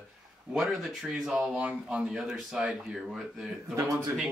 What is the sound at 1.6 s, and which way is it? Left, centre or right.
Speech, centre.